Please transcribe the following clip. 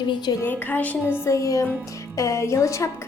Video ile karşınızdayım. Yalı Çapkını.